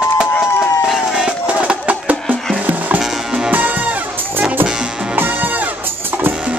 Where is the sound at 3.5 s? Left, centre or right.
Right.